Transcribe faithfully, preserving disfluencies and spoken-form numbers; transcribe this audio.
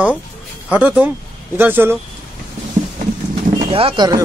हूँ, हटो तुम, इधर चलो। क्या कर रहे हो?